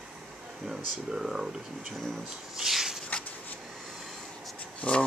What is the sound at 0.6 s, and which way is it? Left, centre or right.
Speech, centre.